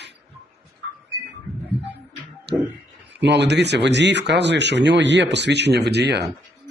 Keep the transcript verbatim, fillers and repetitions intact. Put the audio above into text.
Ну, але дивіться, водій вказує, що в нього є посвідчення водія.